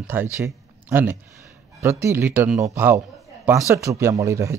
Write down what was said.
થાય છે અને પ્રતિ લીટરનો ભાવ 65 રૂપિયા મળી રહે.